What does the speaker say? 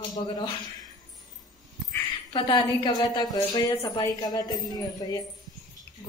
बगरा पता नहीं कब तक हो भैया सफाई, कब तक नहीं हो भैया।